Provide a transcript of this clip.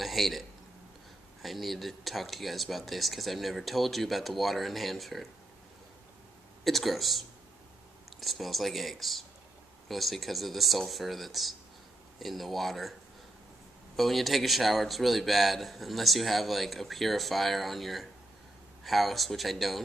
I hate it. I needed to talk to you guys about this because I've never told you about the water in Hanford. It's gross. It smells like eggs. Mostly because of the sulfur that's in the water. But when you take a shower, it's really bad. Unless you have like a purifier on your house, which I don't.